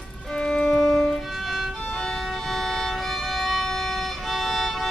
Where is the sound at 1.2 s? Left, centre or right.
Centre.